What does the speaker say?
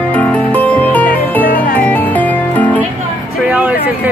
$3.50.